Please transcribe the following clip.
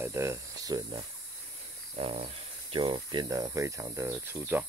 来的笋呢，就变得非常的粗壮。